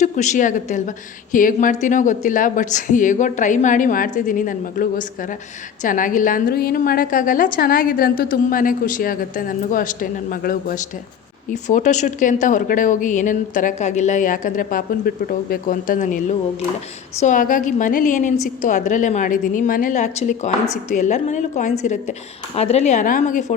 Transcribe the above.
ಖುಷಿಯಾಗುತ್ತೆ ಅಲ್ವಾ? ಹೇಗೆ ಮಾಡ್ತೀನೋ ಗೊತ್ತಿಲ್ಲ, ಬಟ್ ಹೇಗೋ ಟ್ರೈ ಮಾಡಿ ಮಾಡ್ತಿದ್ದೀನಿ ನನ್ನ ಮಗಳಿಗೋಸ್ಕರ. ಚೆನ್ನಾಗಿಲ್ಲ ಅಂದರೂ ಏನೂ ಮಾಡೋಕ್ಕಾಗಲ್ಲ, ಚೆನ್ನಾಗಿದ್ರಂತೂ ತುಂಬಾ ಖುಷಿಯಾಗುತ್ತೆ. ನನಗೂ ಅಷ್ಟೇ, ನನ್ನ ಮಗಳಿಗೂ ಅಷ್ಟೇ. ಈ ಫೋಟೋಶೂಟ್ಗೆ ಅಂತ ಹೊರಗಡೆ ಹೋಗಿ ಏನೇನು ತರೋಕ್ಕಾಗಿಲ್ಲ, ಯಾಕಂದರೆ ಪಾಪನ ಬಿಟ್ಬಿಟ್ಟು ಹೋಗಬೇಕು ಅಂತ ನಾನು ಎಲ್ಲೂ ಹೋಗಲಿಲ್ಲ. ಸೊ ಹಾಗಾಗಿ ಮನೇಲಿ ಏನೇನು ಸಿಕ್ತೋ ಅದರಲ್ಲೇ ಮಾಡಿದ್ದೀನಿ. ಮನೇಲಿ ಆ್ಯಕ್ಚುಲಿ ಕಾಯಿನ್ಸ್ ಇತ್ತು, ಎಲ್ಲರ ಮನೇಲೂ ಕಾಯಿನ್ಸ್ ಇರುತ್ತೆ, ಅದರಲ್ಲಿ ಆರಾಮಾಗಿ.